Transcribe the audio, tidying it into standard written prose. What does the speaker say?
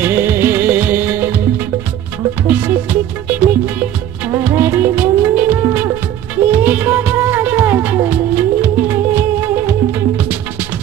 আকাশে চিকমিক তারারি বন্যা, কি কথা যায়।